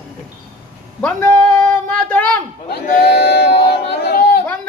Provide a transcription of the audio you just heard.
Vande Mataram. Vande.